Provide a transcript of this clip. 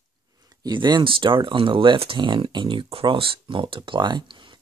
You then start on the left hand and you cross multiply.